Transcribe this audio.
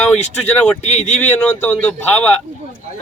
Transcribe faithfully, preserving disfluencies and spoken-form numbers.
ನಾವು ಇಷ್ಟು ಜನ ಒಟ್ಟಿಗೆ ಇದೀವಿ ಅನ್ನುವಂಥ ಒಂದು ಭಾವ.